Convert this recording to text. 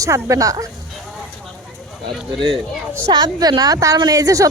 সাধবে না। সাধবে না, তার মানে এই যে।